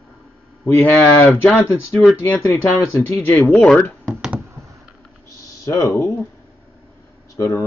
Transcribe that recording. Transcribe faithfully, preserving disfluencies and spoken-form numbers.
We have Jonathan Stewart, DeAnthony Thomas, and T J Ward. So, let's go to